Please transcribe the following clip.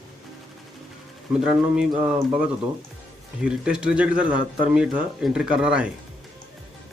मित्रांनो, मी बघत होतो, ही टेस्ट रिजेक्ट जर झालं तर मी इथं एंट्री करणार आहे.